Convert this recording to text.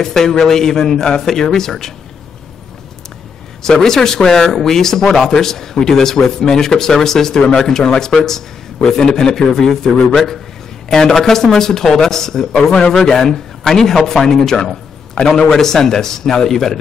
If they really even fit your research. So at Research Square, we support authors. We do this with manuscript services through American Journal Experts, with independent peer review through Rubriq. And our customers have told us over and over again, I need help finding a journal. I don't know where to send this now that you've edited.